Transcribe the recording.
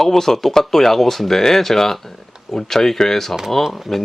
야고보서 또 야고보서인데 제가 저희 교회에서 몇